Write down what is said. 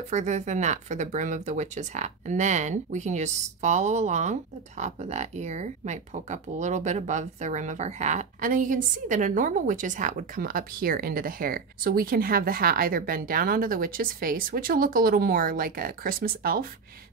Further than that for the brim of the witch's hat. And then we can just follow along the top of that ear. Might poke up a little bit above the rim of our hat. And then you can see that a normal witch's hat would come up here into the hair. So we can have the hat either bend down onto the witch's face, which will look a little more like a Christmas elf.